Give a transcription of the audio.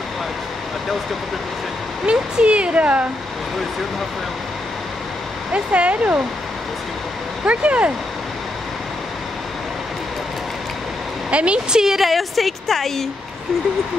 Chocolate. Até os que eu comprei pra você. Mentira! Os dois, seu e do Rafael. É sério? Por quê? É mentira, eu sei que tá aí.